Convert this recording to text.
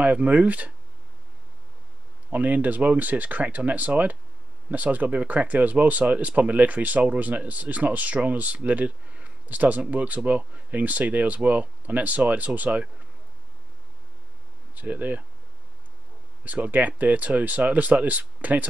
May have moved on the end as well. You can see it's cracked on that side. And that side's got a bit of a crack there as well, so it's probably lead-free solder, isn't it? It's not as strong as leaded. This doesn't work so well. You can see there as well on that side, it's also, see it there, it's got a gap there too. So it looks like this connector